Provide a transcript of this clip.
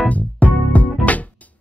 (no speech)